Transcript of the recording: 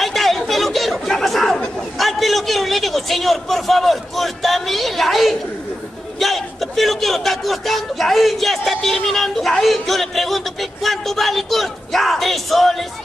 Ahí está el peluquero. ¿Qué ha pasado? Al peluquero le digo, señor, por favor, córtame. ¿Y ahí? Ya, el peluquero está cortando. ¿Y ahí? Ya está terminando. ¿Y ahí? Yo le pregunto, ¿cuánto vale corte? Ya. 3 soles.